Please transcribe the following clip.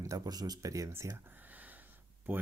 Por su experiencia.